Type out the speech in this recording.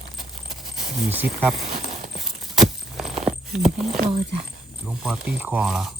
20ครับ หลวงพ่อจ้ะ หลวงพ่อตีคอเหรอ